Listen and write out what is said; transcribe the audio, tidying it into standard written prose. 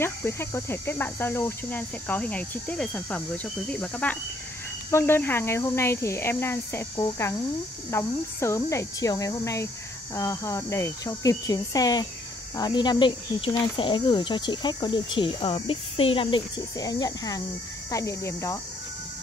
Quý khách có thể kết bạn Zalo, Trung Lan sẽ có hình ảnh chi tiết về sản phẩm gửi cho quý vị và các bạn. Vâng, đơn hàng ngày hôm nay thì em Lan sẽ cố gắng đóng sớm để chiều ngày hôm nay để cho kịp chuyến xe đi Nam Định, thì Trung Lan sẽ gửi cho chị khách có địa chỉ ở Big C Nam Định, chị sẽ nhận hàng tại địa điểm đó.